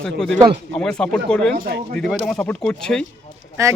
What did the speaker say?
করে দেবেন, আমাকে সাপোর্ট করবেন। দিদিভাই তো আমার সাপোর্ট করছেই।